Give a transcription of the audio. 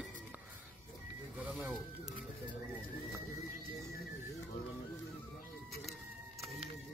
गर्म है वो।